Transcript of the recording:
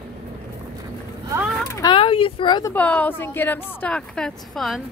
Oh, you throw the balls and get them stuck. That's fun.